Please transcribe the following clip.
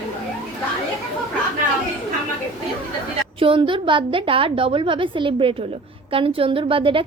চন্দুর বার্থডেটা ডবলভাবে celebrate হলো, কারণ চন্দুর বার্থডেটা।